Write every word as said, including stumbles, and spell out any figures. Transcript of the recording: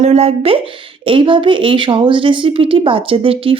লাগবে। এইভাবে এই সহজ রেসিপিটি বাচ্চাদের।